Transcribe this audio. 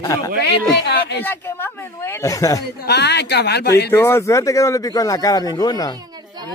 Es la que más me duele. Ay, cabal, y tuvo suerte que no le picó en la cara ninguna.